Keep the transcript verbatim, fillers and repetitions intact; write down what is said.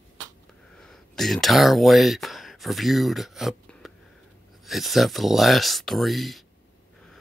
The entire wave reviewed up except for the last three.